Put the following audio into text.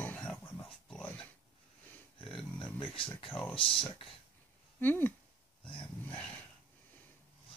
Don't have enough blood, and it makes the cows sick. And.